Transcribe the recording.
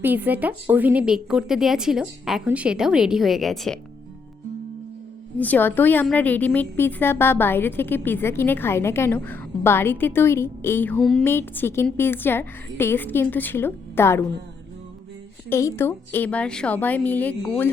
পিৎজাটা ওভেনে বেক করতে দেওয়া ছিল, এখন সেটাও রেডি হয়ে গেছে। যতই আমরা রেডিমেড পিৎজা বা বাইরে থেকে পিৎজা কিনে খাই না কেন, বাড়িতে তৈরি এই হোমমেড চিকেন পিৎজার টেস্ট কিন্তু ছিল দারুণ। এই তো এবার সবাই মিলে গোল।